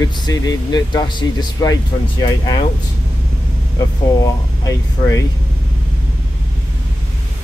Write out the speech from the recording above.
Good to see the Dusty Display 28 out of 483.